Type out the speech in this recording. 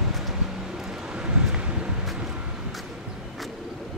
(no speech)